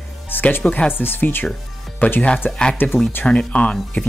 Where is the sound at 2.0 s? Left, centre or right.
Left.